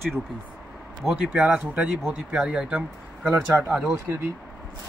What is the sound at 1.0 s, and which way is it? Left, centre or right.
Speech, centre.